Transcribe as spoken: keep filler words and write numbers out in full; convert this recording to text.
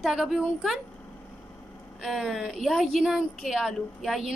ብታገቢው እንኳን ያይናንኬ አሉ። ያይና።